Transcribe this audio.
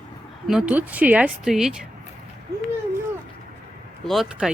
Ну тут чиясь стоїть лодка.